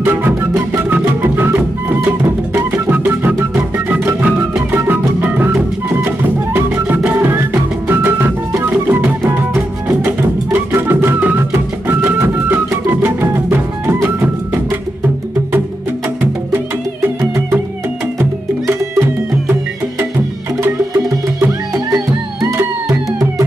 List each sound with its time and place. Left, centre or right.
0.0 s music: right
16.2 s music: right
18.7 s music: right
20.6 s music: right